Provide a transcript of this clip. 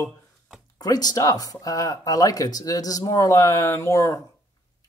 Great stuff. I like it. This is more.